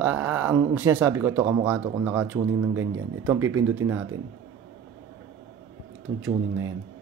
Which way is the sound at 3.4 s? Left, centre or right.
Right.